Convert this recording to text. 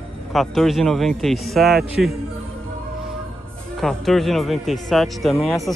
14,97. 14,97 também. Essas